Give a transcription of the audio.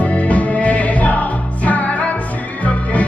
사랑스럽게.